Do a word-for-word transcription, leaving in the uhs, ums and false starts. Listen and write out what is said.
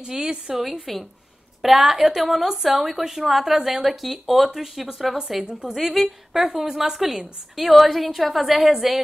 Disso, enfim, pra eu ter uma noção e continuar trazendo aqui outros tipos pra vocês, inclusive perfumes masculinos. E hoje a gente vai fazer a resenha.